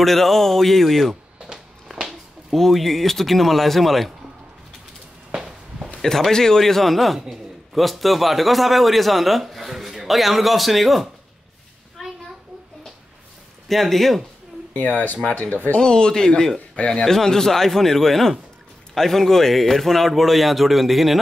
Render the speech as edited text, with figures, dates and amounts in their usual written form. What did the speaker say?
जोडेर, यही हो, यही हो। ओ, यो यस्तो किन्न मन लागेको छ मलाई। ए, थाहा पाइसक्यो ओरियो छ भनेर? कस्तो बाटो, कस्तो थाहा पायो ओरियो छ भनेर? अघि हाम्रो गफ सुनेको त्यहाँ देख्यौ? यहाँ स्मार्ट इन्टरफेस। ओ, त्यही हो, त्यही हो। यसमा जस्तो आइफोनहरूको होइन, आइफोनको हेडफोन आउटबाट यहाँ जोड्यो भनेदेखि होइन।